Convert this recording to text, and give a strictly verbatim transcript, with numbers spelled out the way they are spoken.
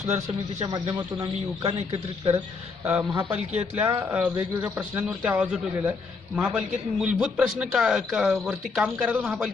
सुधार समितीच्या माध्यमातून आम्ही युवकांना एकत्रित करत अ, महापालिकेतल्या अ, वेगवेगळ्या प्रश्नांवरती आवाज उठवलेला आहे. महापालिकेत मूलभूत प्रश्न का, का वरती काम करायला महापालिका.